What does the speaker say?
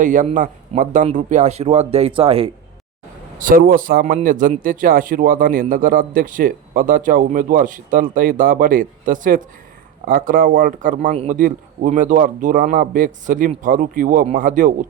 यांना मतदानरूपी आशीर्वाद द्यायचा आहे. सर्वसामान्य जनतेच्या आशीर्वादाने नगराध्यक्ष पदाच्या उमेदवार शीतलताई दाभाडे तसेच 11 वार्ड क्रमांकमधील उमेदवार दुराना बेग सलीम फारुकी व महादेव.